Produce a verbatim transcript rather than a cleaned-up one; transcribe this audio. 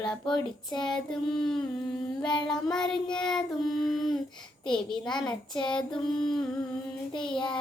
പൊടിച്ചതും വെള്ളമറിഞ്ഞതും തെവി നനച്ചതും. തെയ്യ.